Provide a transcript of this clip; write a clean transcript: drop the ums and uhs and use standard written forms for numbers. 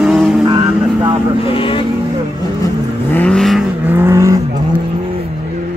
And the Scalper.